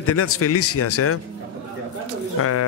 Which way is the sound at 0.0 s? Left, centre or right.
Left.